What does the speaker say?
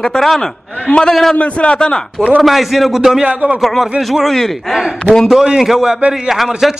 Taraana madaganaad mansilaatana. Warwar ma haysiina, guddoomiyaha gobolka Cumar Finish wuxuu yidhi buundooyinka Waaberi iyo Xamar.